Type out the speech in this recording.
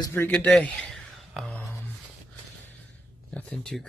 It's a pretty good day. Nothing too